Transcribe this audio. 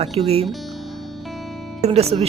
വയ്ക്കുകയും.